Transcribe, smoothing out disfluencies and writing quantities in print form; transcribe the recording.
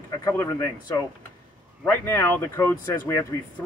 A couple different things. So right now the code says we have to be